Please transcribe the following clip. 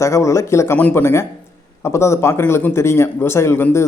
தகவல்களை கீழே கமெண்ட் பண்ணுங்கள். அப்போ தான் அதை பார்க்குறவங்களுக்கும் தெரியுங்க. விவசாயிகளுக்கு வந்து.